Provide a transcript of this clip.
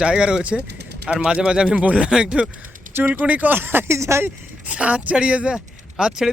জায়গা রয়েছে। আর মাঝে মাঝে আমি বললাম একটু চুলকুনি করাই যায়, হাত ছাড়িয়ে যায়, হাত ছেড়ে।